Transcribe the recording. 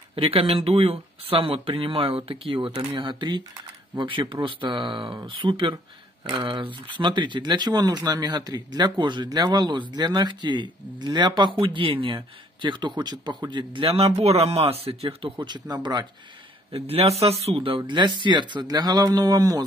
Рекомендую. Сам вот принимаю вот такие вот омега-3. Вообще просто супер. Смотрите, для чего нужно омега-3? Для кожи, для волос, для ногтей, для похудения, тех, кто хочет похудеть, для набора массы, тех, кто хочет набрать, для сосудов, для сердца, для головного мозга.